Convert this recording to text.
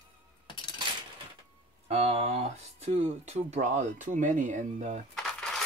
It's too broad, too many, and.